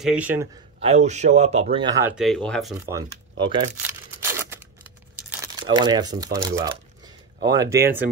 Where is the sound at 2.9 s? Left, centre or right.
Centre.